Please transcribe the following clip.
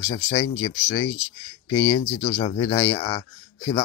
Że wszędzie przyjdź, pieniędzy dużo wydaj, a chyba